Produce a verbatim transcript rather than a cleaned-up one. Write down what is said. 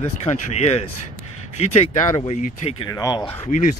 This country is. If you take that away, you've taken it all. We lose.